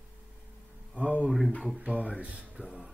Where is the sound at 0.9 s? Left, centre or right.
Right.